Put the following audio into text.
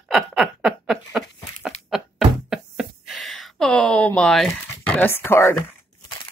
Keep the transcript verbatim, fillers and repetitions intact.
Oh my, best card.